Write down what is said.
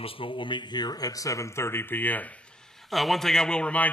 Will meet here at 7:30 p.m. One thing I will remind